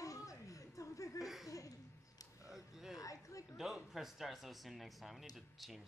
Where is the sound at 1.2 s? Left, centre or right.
Centre.